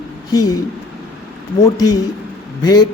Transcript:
ही मोठी भेट.